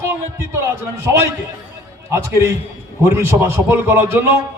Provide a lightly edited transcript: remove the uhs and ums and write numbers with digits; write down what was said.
নেতৃত্বরা আছেন, আমি সবাইকে আজকের এই কর্মী সভা সফল করার জন্য।